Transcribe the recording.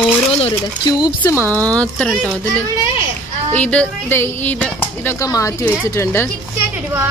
ഓരോന്നോരോ cubes മാത്രം കേട്ടോ അതില്. ഇതൊക്കെ മാറ്റി വെച്ചിട്ടുണ്ട്.